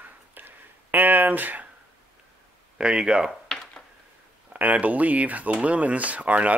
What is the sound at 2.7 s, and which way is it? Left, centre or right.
Speech, right.